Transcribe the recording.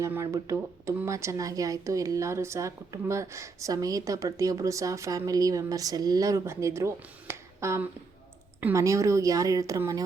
ಮಾಡಿಬಿಟ್ಟು ತುಂಬ ಚೆನ್ನಾಗಿ ಆಯಿತು. ಎಲ್ಲರೂ ಸಹ ಕುಟುಂಬ ಸಮೇತ ಪ್ರತಿಯೊಬ್ಬರು ಸಹ ಫ್ಯಾಮಿಲಿ ಮೆಂಬರ್ಸ್ ಎಲ್ಲರೂ ಬಂದಿದ್ದರು. ಮನೆಯವರು ಯಾರು ಇರ್ತಾರೋ ಮನೆಯವರು.